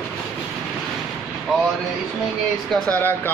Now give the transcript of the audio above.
और इसमें ये इसका सारा।